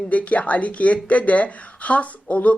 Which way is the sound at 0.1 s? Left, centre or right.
Left.